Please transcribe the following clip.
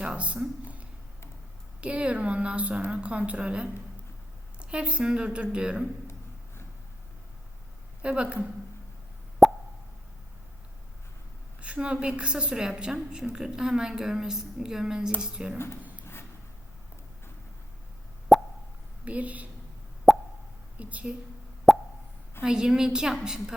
Çalsın. Geliyorum ondan sonra kontrole. Hepsini durdur diyorum. Ve bakın. Şunu bir kısa süre yapacağım. Çünkü hemen görmenizi istiyorum. 1, 2, ha 22 yapmışım.